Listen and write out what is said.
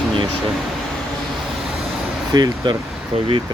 Ніше. Фільтр повітря.